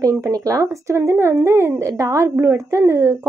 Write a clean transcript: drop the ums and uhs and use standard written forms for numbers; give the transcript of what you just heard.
Paint பண்ணிக்கலாம். First வந்து நான் வந்து இந்த டார்க் ப்ளூ எடுத்து அந்த